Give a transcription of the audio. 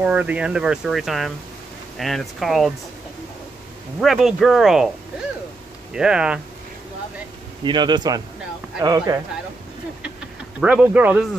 The end of our story time, and it's called Rebel Girl. Ooh. Yeah. Love it. You know this one? No, I don't like the title. Rebel Girl. This is